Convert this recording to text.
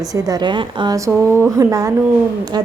ಕಳಿಸಿದ್ದಾರೆ. ಸೊ ನಾನು.